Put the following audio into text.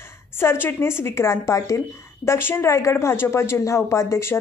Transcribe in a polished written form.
सरचिटणीस विक्रांत पाटील, दक्षिण रायगड भाजप जिल्हा उपाध्यक्ष.